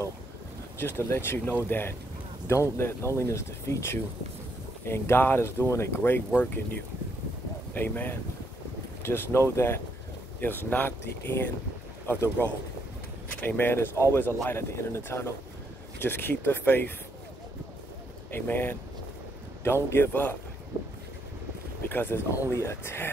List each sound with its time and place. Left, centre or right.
0.7 s speech: left
7.7 s speech: left
18.3 s speech: left
21.8 s speech: left